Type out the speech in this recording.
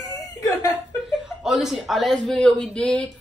Oh, listen, our last video we did.